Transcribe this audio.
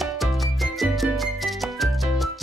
(no speech)